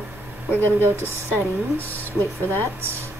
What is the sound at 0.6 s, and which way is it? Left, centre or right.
Speech, left.